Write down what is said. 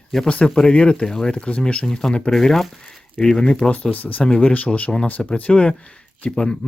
Я просив перевірити, але я так розумію, що ніхто не перевіряв, і вони просто самі вирішили, що воно все працює. Типа.